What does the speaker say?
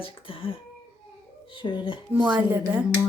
Azıcık daha şöyle Muhallebe.